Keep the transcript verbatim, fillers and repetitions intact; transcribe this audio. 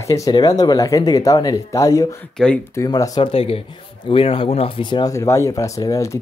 Celebrando con la gente que estaba en el estadio, que hoy tuvimos la suerte de que hubieron algunos aficionados del Bayern para celebrar el título.